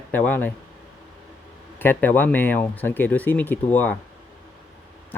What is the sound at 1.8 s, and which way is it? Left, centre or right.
Speech, centre.